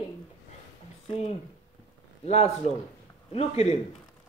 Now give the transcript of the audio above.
I'm saying, Laszlo, look at him.